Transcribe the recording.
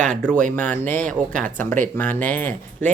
าสรวยมาแน่ โอกาสสำเร็จมาแน่